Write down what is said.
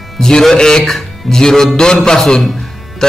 0102 पासून. तर.